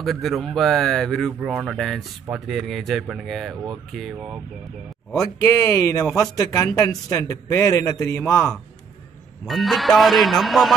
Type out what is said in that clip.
பார்க்குறது ரொம்ப விருப்பமான டான்ஸ். பார்த்துட்டே இருங்க, என்ஜாய் பண்ணுங்க. ஓகே ஓகே, நம்ம ஃபர்ஸ்ட் கண்டஸ்டன்ட் பேர் என்ன தெரியுமா? வந்துட்டாரு நம்ம.